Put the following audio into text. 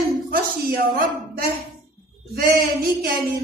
خشي ربه. ذلك.